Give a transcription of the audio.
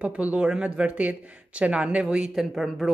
Popullore me të vërtet që na nevojiten për mbrojtje.